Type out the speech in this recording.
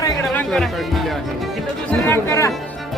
सहल काढलेली आहे. दुसरी रांग करा.